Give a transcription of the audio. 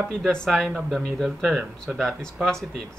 Copy the sign of the middle term, so that is positive.